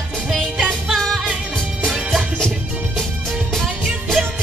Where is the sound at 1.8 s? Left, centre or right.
Centre.